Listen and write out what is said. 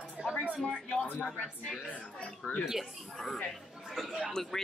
I'll bring some more. You want some more breadsticks? Yes. Okay. Look,